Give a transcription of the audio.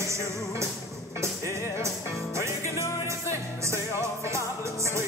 Shoe. Yeah, well, you can do anything to stay off of my blue suede.